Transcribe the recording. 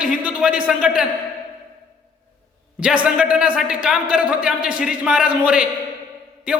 हिंदुत्ववादी संघटन, ज्या संघटनासाठी काम करत होते आमचे शिरीष महाराज मोरे, ते.